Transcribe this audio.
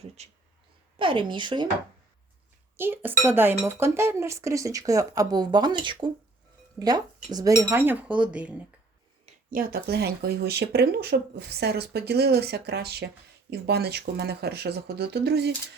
Перемішуємо і складаємо в контейнер з кришечкою або в баночку для зберігання в холодильник. Я отак легенько його ще примну, щоб все розподілилося краще і в баночку в мене хорошо заходило. То, друзі,